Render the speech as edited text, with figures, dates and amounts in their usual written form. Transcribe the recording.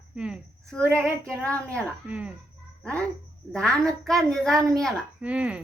ಸೂರ್ಯಗ ಕಿರಣ ಮೇಲ. ದಾನಕ್ಕ ನಿಧಾನ ಮೇಲ.